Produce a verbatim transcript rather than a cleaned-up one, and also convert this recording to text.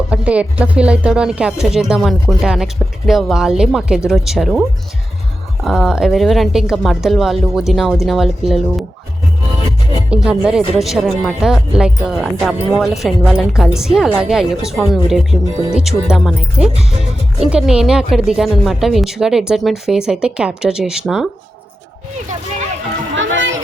అంటే ఎట్లా ఫీల్ అవుతాడో అని క్యాప్చర్ చేద్దాం అనుకుంటే అన్ఎక్స్పెక్టెడ్గా వాళ్ళే మాకు ఎదురొచ్చారు. ఎవరెవరంటే ఇంకా మరదలు వాళ్ళు, వదిన, వదిన వాళ్ళ పిల్లలు, ఇంకా అందరు ఎదురొచ్చారనమాట. లైక్ అంటే అమ్మమ్మ వాళ్ళ ఫ్రెండ్ వాళ్ళని కలిసి అలాగే అయ్యప్ప స్వామి ఊరేగింపు ఉంది చూద్దామని అయితే ఇంకా నేనే అక్కడ దిగాను అనమాట. వించుగాడు ఎగ్జైట్మెంట్ ఫేస్ అయితే క్యాప్చర్ చేసిన.